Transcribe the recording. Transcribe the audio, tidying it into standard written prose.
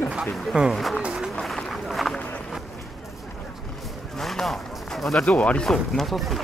うん。ないな。あ、どうありそう。なさそう。